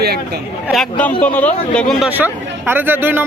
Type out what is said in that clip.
একদম 15। দেখুন দর্শক, আরে যে 2 নম্বর।